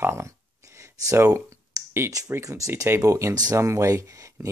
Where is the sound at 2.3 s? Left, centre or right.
Right.